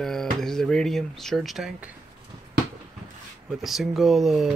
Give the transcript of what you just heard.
This is a Radium surge tank with a single